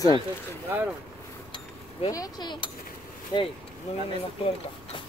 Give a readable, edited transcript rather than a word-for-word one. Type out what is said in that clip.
Se chingaron. ¿Ves? Chichi. Ey, no viene la tuerca.